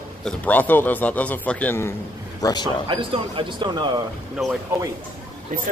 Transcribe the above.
Is a brothel? That was not. That was a fucking restaurant. I just don't know. Like, oh wait, they said.